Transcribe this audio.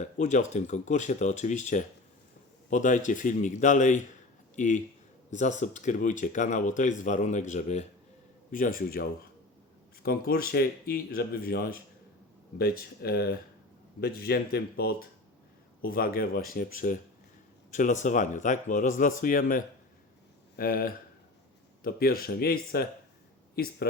Udział w tym konkursie, to oczywiście podajcie filmik dalej i zasubskrybujcie kanał, bo to jest warunek, żeby wziąć udział w konkursie i żeby być wziętym pod uwagę właśnie przy losowaniu, tak? Bo rozlosujemy to pierwsze miejsce i